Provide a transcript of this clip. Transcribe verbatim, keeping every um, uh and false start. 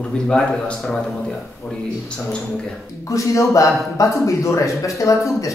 Hurbil bat edo azkar bat emotea, hori esango zenuke. Ikusi dugu, ba, batzuk bildurrez, beste batzuk.